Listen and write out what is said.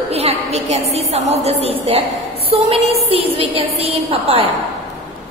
We can see some of the seeds there. So many seeds we can see in papaya.